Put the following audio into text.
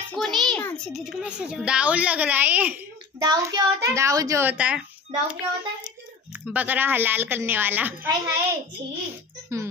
को नहीं दाऊ लग रहा है। दाऊ क्या होता है? दाऊ जो होता है। दाऊ क्या होता है? बकरा हलाल करने वाला। हाय हाय छी।